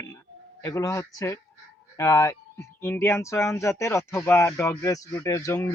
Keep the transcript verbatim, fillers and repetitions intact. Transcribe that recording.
না। এগুলো হচ্ছে ইন্ডিয়ান চয়ন জাতের অথবা ডগরেস রুটের জঙ্গলি।